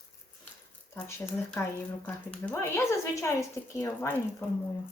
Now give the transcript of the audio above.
Так, ще злегка її в руках відбиваю. Я зазвичай ось такі овальні формую.